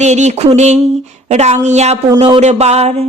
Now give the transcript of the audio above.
খুনে রাঙিয়া পুনর্বার।